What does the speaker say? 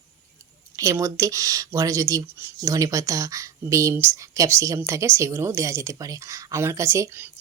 এর মধ্যে ঘরে যদি ধনেপাতা, বিনস, ক্যাপসিকাম থাকে সেগুলোও দেওয়া যেতে পারে। আমার কাছে।